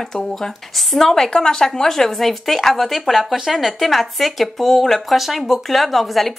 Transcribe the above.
Un tour. Sinon, ben, comme à chaque mois, je vais vous inviter à voter pour la prochaine thématique pour le prochain book club. Donc, vous allez